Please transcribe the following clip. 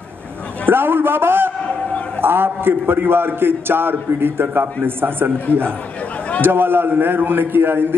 राहुल बाबा, आपके परिवार के 4 पीढ़ी तक आपने शासन किया। जवाहरलाल नेहरू ने किया, इंदिरा।